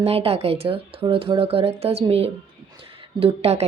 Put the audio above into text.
नाही टाकायचं, थोडं थोडं करतच मी दूध टाकायचं.